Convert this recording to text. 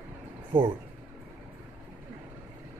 Forward.